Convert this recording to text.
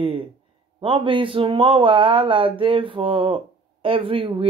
No be small wahala dey for everywhere.